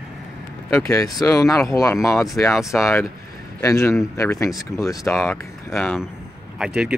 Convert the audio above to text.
Okay, so not a whole lot of mods. The outside engine, everything's completely stock. I did get